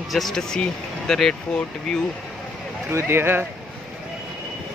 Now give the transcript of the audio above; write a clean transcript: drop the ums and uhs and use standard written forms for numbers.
Just to see the Red Fort view through there.